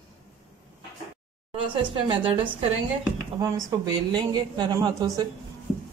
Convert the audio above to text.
थोड़ा सा इस पर मैदा डस्ट करेंगे। अब हम इसको बेल लेंगे नरम हाथों से।